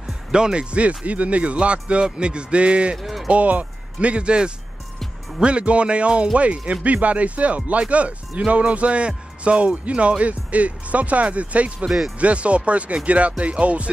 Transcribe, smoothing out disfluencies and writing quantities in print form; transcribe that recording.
Don't exist. Either niggas locked up, niggas dead, or niggas just really going their own way and be by themselves, like us. You know what I'm saying? So, you know, sometimes it takes for that just so a person can get out their old